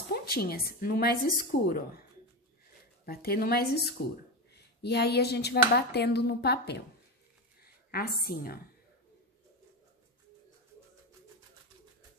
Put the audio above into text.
Pontinhas, no mais escuro, ó. Bater no mais escuro. E aí, a gente vai batendo no papel. Assim, ó.